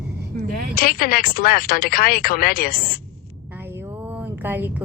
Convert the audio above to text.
Hindi. Take the next left onto Calle Comedias. Ayun, Calle.